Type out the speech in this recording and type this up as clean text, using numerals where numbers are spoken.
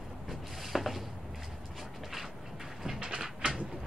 (no speech)